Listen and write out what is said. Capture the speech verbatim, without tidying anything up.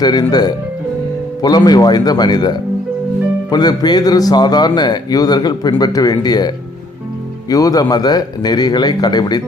கற்றறிந்த புலமை வாய்ந்த மனிதர். புனித பேதுரு சாதாரண யூதர்கள் பின்பற்ற வேண்டிய யூத மத நெறிகளை கடைபிடித்து.